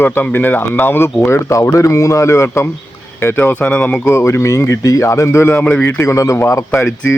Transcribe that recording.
വട്ടം, പിന്നെ രണ്ടാമത് പോയെടുത്ത് അവിടെ ഒരു 3-4 വട്ടം. ഏറ്റവും അവസാനം നമുക്ക് ഒരു മീൻ കിട്ടി. അതെന്തുമല്ല നമ്മൾ വീട്ടിൽ കൊണ്ടുവന്ന് വറുത്തടിച്ച്.